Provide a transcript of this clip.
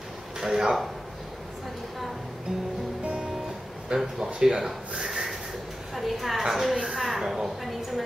สวัสดีครับ สวัสดีค่ะ ไม่บอกชื่อกันเหรอ สวัสดีค่ะ ชื่อนุ้ยค่ะ ครับผม วันนี้จะมา